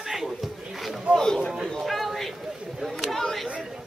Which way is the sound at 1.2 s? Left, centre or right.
Centre.